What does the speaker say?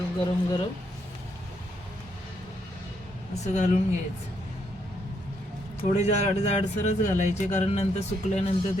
गरम गरम असं घालून घ्यायचं. थोडे जाडसरच घालायचे, कारण नंतर सुकल्यानंतर.